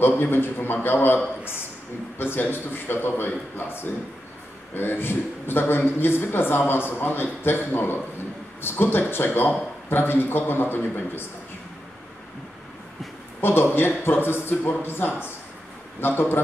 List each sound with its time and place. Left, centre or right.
0.0 s a man's voice: left
13.4 s a man's voice: left